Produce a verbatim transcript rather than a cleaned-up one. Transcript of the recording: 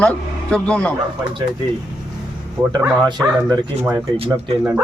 చెబుతున్నాం. పంచాయతీ ఓటర్ మహాశయులందరికీ మా యొక్క విజ్ఞప్తి ఏంటంటే.